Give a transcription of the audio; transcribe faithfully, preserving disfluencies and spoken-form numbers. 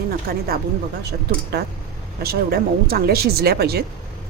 नखाने दाबून बघा, अशा तुटतात. अशा एवढ्या मऊ चांगल्या शिजल्या पाहिजेत.